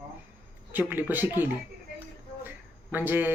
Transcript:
चिपलीपाशी केली. म्हणजे.